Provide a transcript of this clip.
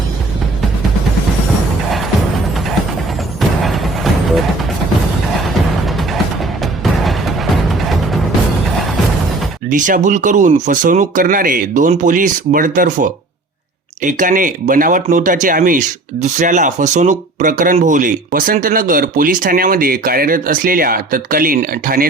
दिशाभूल करून फसवणूक करणारे दोन पोलीस बडतर्फ. एकाने बनावट नोटाचे आमिष, दुसऱ्याला फसवणूक प्रकरण भोवले. वसंतनगर पोलीस ठाण्यामध्ये कार्यरत असलेल्या तत्कालीन ठाणे.